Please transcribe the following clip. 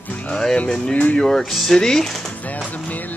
I am in New York City.